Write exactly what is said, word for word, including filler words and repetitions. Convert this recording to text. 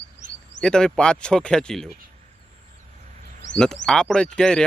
એ તમે પાંચ છ ખેંચી લો, ન તો આપણે જ ક્યાંય.